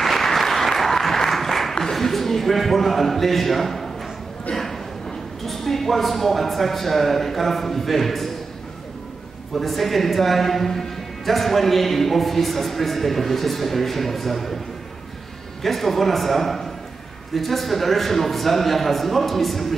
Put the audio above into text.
It gives me great honor and pleasure to speak once more at such a colorful event. For the second time, just 1 year in office as President of the Chess Federation of Zambia. Guest of honor, sir, the Chess Federation of Zambia has not misrepresented.